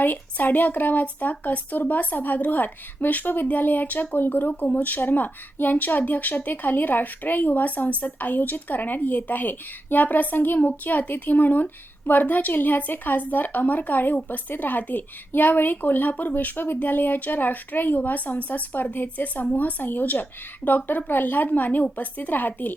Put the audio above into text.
11:30 वाजता कस्तुरबा सभागृहात विश्वविद्यालयाच्या कुलगुरू कुमुद शर्मा यांच्या अध्यक्षतेखाली राष्ट्रीय युवा संसद आयोजित करण्यात येत आहे. याप्रसंगी मुख्य अतिथी म्हणून वर्धा जिल्ह्याचे खासदार अमर काळे उपस्थित राहतील. यावेळी कोल्हापूर विश्वविद्यालयाच्या राष्ट्रीय युवा संसद स्पर्धेचे समूह संयोजक डॉक्टर प्रल्हाद माने उपस्थित राहतील.